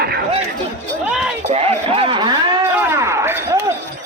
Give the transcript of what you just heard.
కేక!